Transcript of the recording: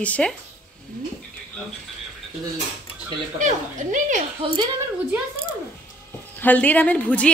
কিসে? হলদিরামের ভুজিয়া আছে না? হলদিরামের ভুজিয়া।